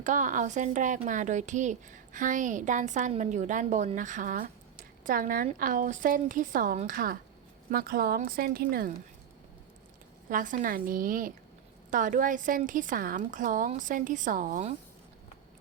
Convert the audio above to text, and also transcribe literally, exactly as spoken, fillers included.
ก็เอาเส้นแรกมาโดยที่ให้ด้านสั้นมันอยู่ด้านบนนะคะ จากนั้นเอาเส้นที่สองค่ะ มาคล้องเส้นที่หนึ่ง ลักษณะนี้ ต่อด้วยเส้นที่สามคล้องเส้นที่สอง